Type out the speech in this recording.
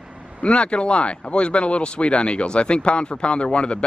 I'm not gonna lie, I've always been a little sweet on eagles. I think pound for pound they're one of the